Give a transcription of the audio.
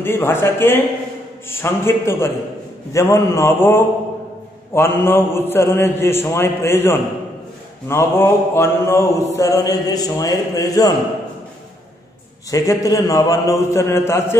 ভাষাকে সংক্ষিপ্ত করে। যেমন নব অন্ন উচ্চারণের যে সময় প্রয়োজন, নব অন্ন উচ্চারণের যে সময়ের প্রয়োজন, সেক্ষেত্রে নবান্ন উচ্চারণের তার চেয়ে।